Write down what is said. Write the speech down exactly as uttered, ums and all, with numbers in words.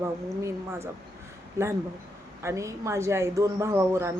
भाऊ, मग मी आणि माझा लहान भाऊ आणि माझी आई, दोन भावावर आम्ही.